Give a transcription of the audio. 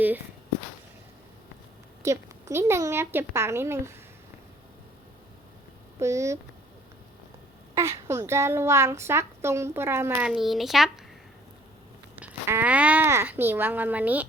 เจ็บนิดนึงนะครับ เจ็บปากนิดนึง ปึ๊บ อ่ะ ผมจะวางซักตรงประมาณนี้นะครับ นี่วางประมาณนี้